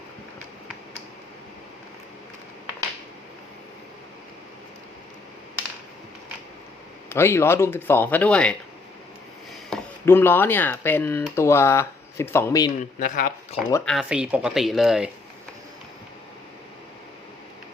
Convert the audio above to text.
เฮ้ยล้อดุม 12 ซะด้วย ดุมล้อเนี่ยเป็นตัว 12 มิลนะครับ ของรถ RC ปกติเลย